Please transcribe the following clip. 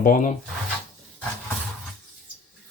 Карбоном.